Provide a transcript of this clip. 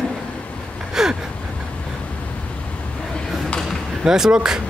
ナイスブロック。